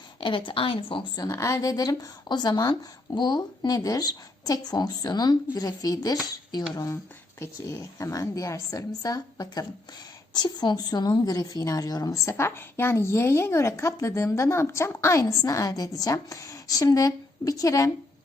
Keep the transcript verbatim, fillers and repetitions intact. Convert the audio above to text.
Evet, aynı fonksiyonu elde ederim. O zaman bu nedir? Tek fonksiyonun grafiğidir diyorum. Peki hemen diğer sorumuza bakalım. Çift fonksiyonun grafiğini arıyorum bu sefer. Yani y'ye göre katladığımda ne yapacağım? Aynısını elde edeceğim. Şimdi bir kere